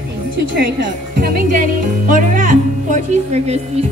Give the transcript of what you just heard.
Two cherry Cokes. Coming, Jenny. Order up. 4 cheeseburgers, 3.